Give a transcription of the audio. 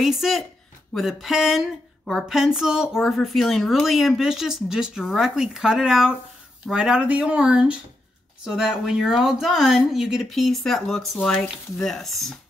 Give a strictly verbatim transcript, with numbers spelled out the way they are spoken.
Trace it with a pen or a pencil, or if you're feeling really ambitious, just directly cut it out right out of the orange so that when you're all done, you get a piece that looks like this.